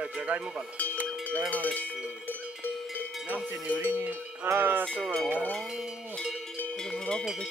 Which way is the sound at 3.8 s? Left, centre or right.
Right.